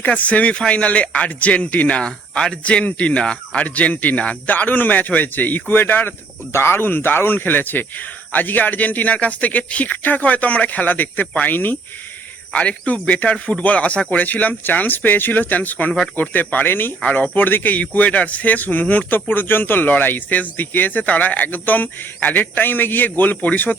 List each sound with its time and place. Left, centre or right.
0.0 s speech: left
2.0 s speech: centre; by 6.1 s left
6.5 s speech: left
12.5 s speech: left
17.0 s speech: left
17.3 s speech: left